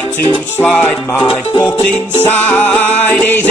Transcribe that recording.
To slide my foot inside.